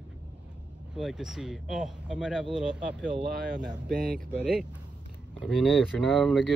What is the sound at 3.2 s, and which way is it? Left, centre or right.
Speech, right.